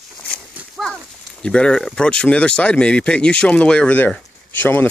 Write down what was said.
Whoa. You better approach from the other side, maybe. Peyton, you show them the way over there. Show them on the